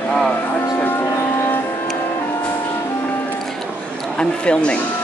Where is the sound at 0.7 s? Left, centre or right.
Left.